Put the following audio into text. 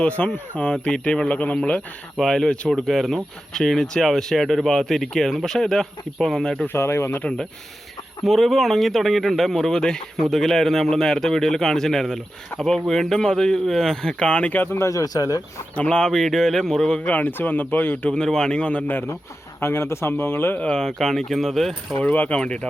ദിവസം തീറ്റയും വെള്ളമൊക്കെ നമ്മൾ വായിൽ വെച്ച് കൊടുക്കുമായിരുന്നു. ക്ഷീണിച്ച് ആവശ്യമായിട്ടൊരു ഭാഗത്ത് ഇരിക്കുകയായിരുന്നു. പക്ഷേ ഇതാ ഇപ്പോൾ നന്നായിട്ട് ഉഷാറായി വന്നിട്ടുണ്ട്. മുറിവ് ഉണങ്ങി തുടങ്ങിയിട്ടുണ്ട്. മുറിവ് ദേ മുതുകിലായിരുന്നു, നമ്മൾ നേരത്തെ വീഡിയോയിൽ കാണിച്ചിട്ടുണ്ടായിരുന്നല്ലോ. അപ്പോൾ വീണ്ടും അത് കാണിക്കാത്തെന്താണെന്ന് ചോദിച്ചാൽ, നമ്മൾ ആ വീഡിയോയിൽ മുറിവൊക്കെ കാണിച്ച് വന്നപ്പോൾ യൂട്യൂബിൽ നിന്നൊരു വാണിംഗ് വന്നിട്ടുണ്ടായിരുന്നു, അങ്ങനത്തെ സംഭവങ്ങൾ കാണിക്കുന്നത് ഒഴിവാക്കാൻ വേണ്ടിയിട്ട്.